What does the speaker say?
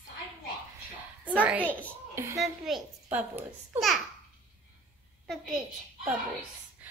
Sorry. Bubbles. Bubbles. Yeah. Bubbles. Bubbles.